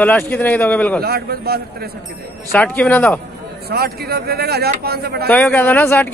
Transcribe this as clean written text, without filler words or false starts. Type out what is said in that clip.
तो लास्ट कितने की दोगे? बिल्कुल लास्ट बस 62-63 की देंगे। 60 की बना दो। 60 की तो दे देगा, 1500 बढ़ा। तो ये कह दो ना 60।